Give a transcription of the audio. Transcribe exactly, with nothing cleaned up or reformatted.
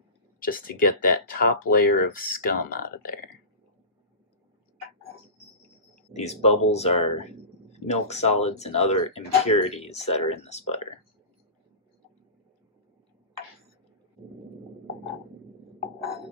just to get that top layer of scum out of there. These bubbles are milk solids and other impurities that are in this butter.